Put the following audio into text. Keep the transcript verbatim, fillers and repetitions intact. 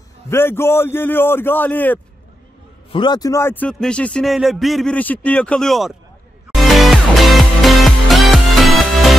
Ve gol geliyor Galip. Fırat United neşesine ile bir bir eşitliği yakalıyor.